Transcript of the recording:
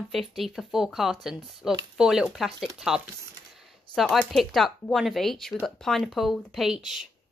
50 for 4 cartons, or 4 little plastic tubs. So I picked up one of each. We've got the pineapple, the peach,